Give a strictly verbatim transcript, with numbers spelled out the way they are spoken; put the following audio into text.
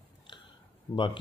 बाकी।